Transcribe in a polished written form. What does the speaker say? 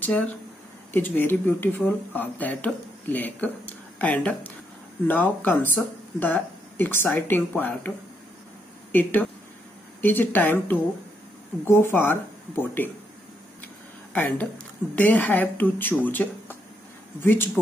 Nature is very beautiful of that lake. And now comes the exciting part. It is time to go for boating, and they have to choose which